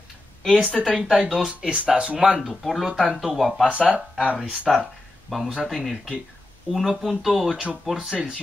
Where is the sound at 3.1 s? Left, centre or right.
Centre.